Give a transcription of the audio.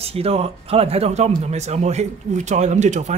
次都可能睇到好多唔同嘅時候，有冇會再諗住做翻？